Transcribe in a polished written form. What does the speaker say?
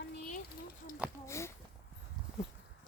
ตอนนี้น้องทำเขา